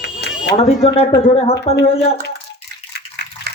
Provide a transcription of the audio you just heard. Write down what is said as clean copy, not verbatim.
অনাদির জন্য একটা জোরে হাততালি হয়ে যাক।